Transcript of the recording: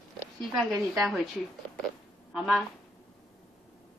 稀饭给你带回去，好吗？